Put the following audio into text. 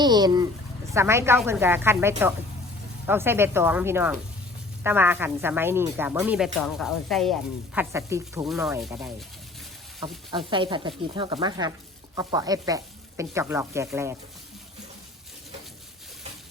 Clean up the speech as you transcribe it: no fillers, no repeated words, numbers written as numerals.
นี่สมัยเก่าเพิ่นก็คั่นใบตอง ต้องใส่ใบตองพี่น้อง แต่ว่าคันสมัยนี้ก็บ่มีใบตองก็เอาใส่อันพลาสติกถุงน้อยก็ได้ เอาใส่พลาสติกเฮาก็มาหัด เอาเปาะไอ้แปะเป็นจอกหลอกแจกแหลก